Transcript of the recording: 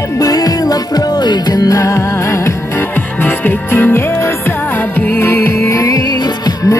Было пройдено, не спеть и не забыть.